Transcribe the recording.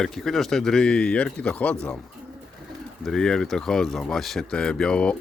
Chociaż te dryjerki to chodzą. Dryjery to chodzą. Właśnie te biało.